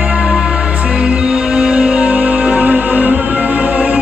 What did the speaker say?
To you.